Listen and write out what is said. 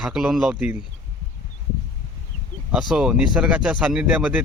हाकलून लावतील. असो, निसर्गाच्या सान्निध्यामध्ये.